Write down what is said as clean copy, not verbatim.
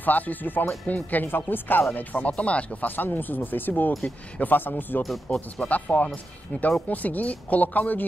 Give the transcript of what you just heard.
Faço isso de forma que a gente fala com escala, né? De forma automática. Eu faço anúncios no Facebook, eu faço anúncios em outras plataformas. Então eu consegui colocar o meu dinheiro.